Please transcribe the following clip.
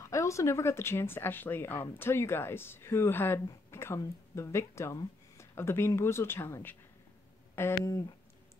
I also never got the chance to actually tell you guys who had become the victim of the Bean Boozled Challenge. And